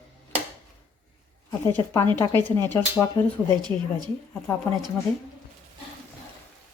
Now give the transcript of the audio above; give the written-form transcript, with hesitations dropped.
आता याच्यात पाणी टाकायचं नाही, याच्यावर वाफेवरच होऊ द्यायची ही भाजी. आता आपण याच्यामध्ये.